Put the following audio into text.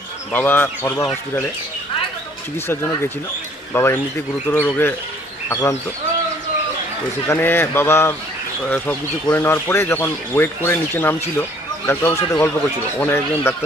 বাবা খরবা হসপিটালে চিকিৎসার জন্য গেছিল। বাবা এমনিতেই গুরুতর রোগে আক্রান্ত। তো সেখানে বাবা সব কিছু করে নেওয়ার পরে যখন ওয়েট করে নিচে নামছিল, ডাক্তারবাবুর সাথে গল্প করছিল। ওখানে একজন ডাক্তার।